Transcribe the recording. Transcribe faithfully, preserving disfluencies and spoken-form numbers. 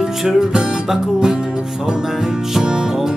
Children buckle for nights.